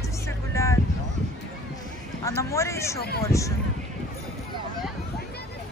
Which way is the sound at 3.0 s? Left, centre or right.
Left.